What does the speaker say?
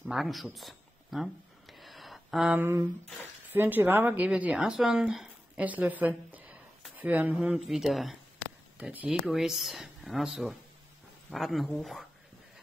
Magenschutz. Ja. Für einen Chihuahua gebe ich auch so einen Esslöffel. Für einen Hund, wie der Diego ist, also Waden hoch.